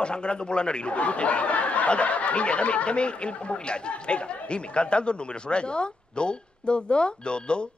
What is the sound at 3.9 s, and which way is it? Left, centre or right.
Speech, left.